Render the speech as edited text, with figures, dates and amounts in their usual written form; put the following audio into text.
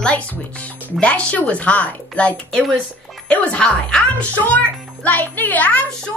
Light switch. That shit was high. Like, it was high. I'm short. Like, nigga, I'm short.